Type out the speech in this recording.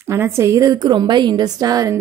ஆனால் செய்கிறதுக்கு ரொம்ப இன்ட்ரெஸ்டாக.